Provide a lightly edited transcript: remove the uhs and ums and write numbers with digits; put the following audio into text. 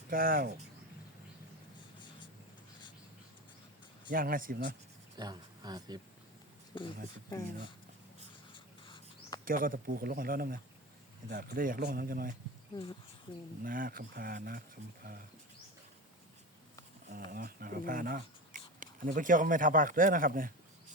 9ย่าง50เนาะ ย่าง50 50 ปีเนาะเกี่ยวกับตะปูกับลงกันแล้วนั่นไงแต่ก็ได้อยากลงน้ำจะหน่อย นาคำพานาคำพา เออเนาะนาคำพาเนาะ อันนี้ไปเกี่ยวกับไม่ทาปากเด้อนะครับเนี่ย